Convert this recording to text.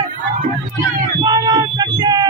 Bharat.